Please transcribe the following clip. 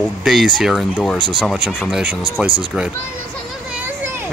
Days here indoors. There's so much information. This place is great.